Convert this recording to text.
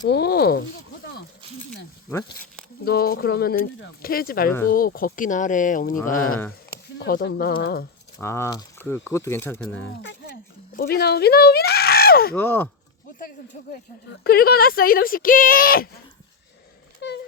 어. 이거 걷어. 경준아. 네? 너 그러면은 캐지 말고 걷기나 하래 어머니가. 네. 걷엄마. 아, 그것도 괜찮겠네. 오비나 오비나 오비나. 어. 못하겠으면 저거 해, 경준아. 긁어놨어 이놈 새끼.